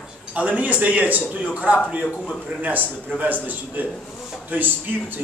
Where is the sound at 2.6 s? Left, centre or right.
Right.